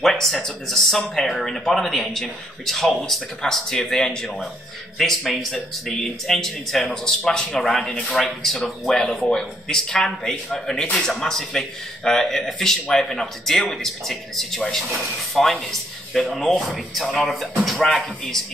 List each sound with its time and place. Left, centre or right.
0.0 s speech: centre
8.9 s speech: centre
9.3 s speech: centre